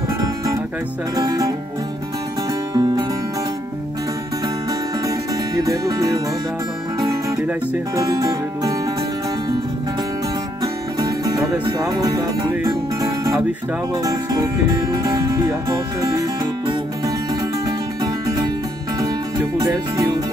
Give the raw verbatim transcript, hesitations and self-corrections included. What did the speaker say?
A caiçara de vovô. Me lembro que eu andava pelas cercas do corredor, atravessava o tabuleiro, avistava os coqueiros e a roça de doutor. Se eu pudesse eu